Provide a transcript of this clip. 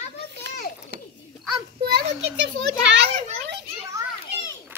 How about this? Whoever gets the full tower really dry.